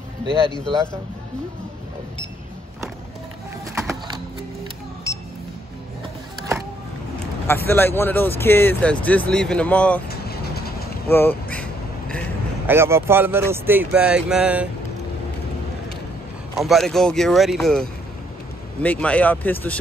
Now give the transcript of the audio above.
They had these the last time? Mm-hmm. I feel like one of those kids that's just leaving the mall. Well, I got my Palmetto State bag, man. I'm about to go get ready to make my AR pistol shoot.